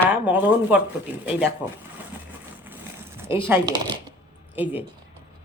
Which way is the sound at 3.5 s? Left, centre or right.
Centre.